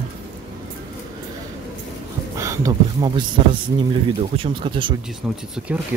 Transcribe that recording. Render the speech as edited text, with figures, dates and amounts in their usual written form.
Добре, мабуть, зараз знімлю відео. Хочу вам сказати, що дійсно ці цукерки.